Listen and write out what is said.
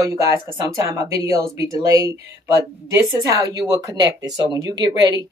You guys, because sometimes my videos be delayed, but this is how you will connect it. So when you get ready,